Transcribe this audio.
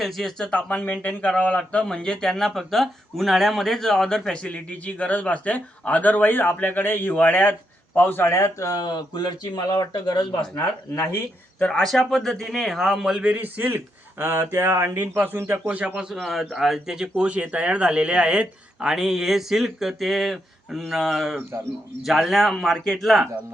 सेल्सिअसचं तापमान मेंटेन करावं लागतं. म्हणजे त्यांना फक्त उन्हाळ्यामध्येच अदर फॅसिलिटीची गरज भासते. अदरवाईज आपल्याकडे हिवाळ्यात, पावसाळ्यात कूलरची मला वाटतं गरज भासणार नाही. तर अशा पद्धतीने हा मलबेरी सिल्क त्या अंडींपासून, त्या कोशापासून त्याचे कोश हे तयार झालेले आहेत आणि हे सिल्क ते जालना मार्केटला.